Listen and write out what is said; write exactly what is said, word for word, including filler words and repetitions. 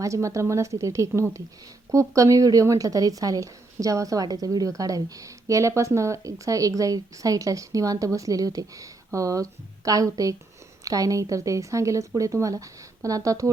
माझी मात्र मनस्थिती ठीक नव्हती. खूप कमी व्हिडिओ म्हटलं तरी चालेल. जेव्हा असं वाटायचं व्हिडिओ काढावे. गेल्यापासनं एक सा एक जाई साईडला निवांत बसलेले होते. काय होते काय नाही तर ते सांगेलच पुढे तुम्हाला. पण आता थोडं.